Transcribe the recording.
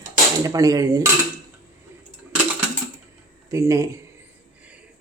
അതിന്റെ പണി കഴിഞ്ഞ് പിന്നെ.